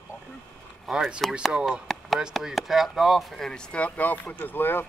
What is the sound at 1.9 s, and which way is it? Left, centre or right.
Chop, centre.